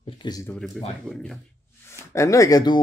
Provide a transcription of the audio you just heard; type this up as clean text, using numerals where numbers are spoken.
Perché si dovrebbe Vai. Vergognare? E non è che tu.